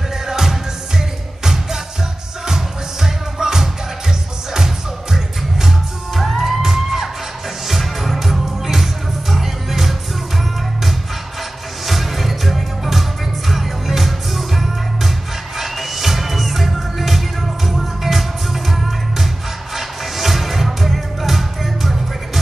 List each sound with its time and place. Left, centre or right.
0.3 s music: centre
11.8 s music: centre